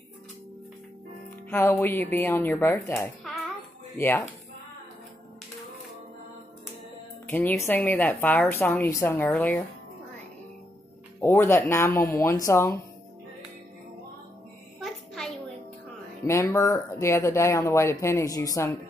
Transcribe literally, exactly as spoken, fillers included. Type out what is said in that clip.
How old will you be on your birthday? Five. Yeah. Can you sing me that fire song you sung earlier? What? Or that nine one one song? What's pirate time? Remember the other day on the way to Penny's you sung